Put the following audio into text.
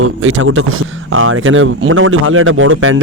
এই ঠাকুরটা খুব আর এখানে মোটামুটি ভালো একটা বড় প্যান্ডেল।